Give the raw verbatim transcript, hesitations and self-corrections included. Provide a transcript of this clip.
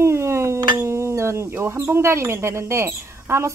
요 한 봉다리면 되는데 아무.